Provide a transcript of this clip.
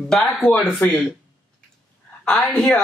Backward field. And here